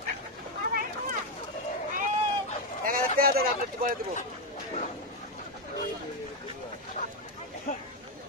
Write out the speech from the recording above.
1000 টাকা দেন, আপনি একটু পরে দেবো।